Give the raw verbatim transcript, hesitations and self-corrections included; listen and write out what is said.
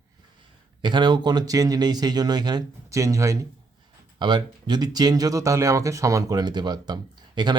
এখানেও কোনো চেঞ্জ নেই, সেই জন্য এখানে চেঞ্জ হয়নি। আবার যদি চেঞ্জ হতো, তাহলে আমাকে সমান করে নিতে পারতাম এখানে।